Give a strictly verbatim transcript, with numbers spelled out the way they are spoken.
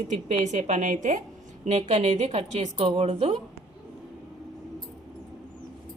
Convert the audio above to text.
తిప్పేసే పని అయితే నెక్ అనేది కట్ చేసుకోకూడదు.